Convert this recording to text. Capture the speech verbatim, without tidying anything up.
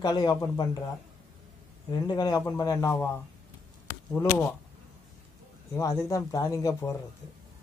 காலையும் ஓப்பன் பண்ணுறான். ரெண்டு காலையும் ஓப்பன் பண்ண என்ன ஆவான்? உழுவான் இவன். அதுக்கு தான் பிளானிங்காக போடுறது.